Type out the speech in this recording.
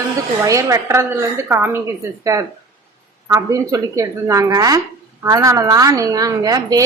Wire வெட்டுறதுலேருந்து காமிங்க sister அப்படின்னு சொல்லி கேட்டிருந்தாங்க. அதனால தான் நீங்கள் அங்கே.